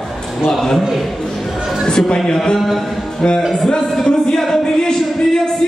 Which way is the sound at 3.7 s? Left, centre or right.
Centre.